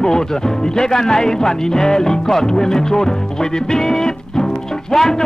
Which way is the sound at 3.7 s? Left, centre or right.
Centre.